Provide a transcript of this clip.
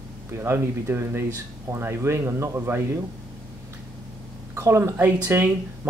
We'll only be doing these on a ring and not a radial. Column 18,